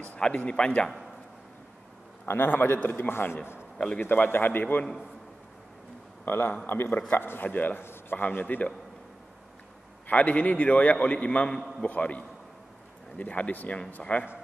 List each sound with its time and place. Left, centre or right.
0.2 s a man's voice: centre
2.2 s a man's voice: left
3.7 s a man's voice: centre
4.0 s a man's voice: left
6.2 s a man's voice: left
7.8 s a sound: left
8.2 s a man's voice: left
10.0 s a man's voice: left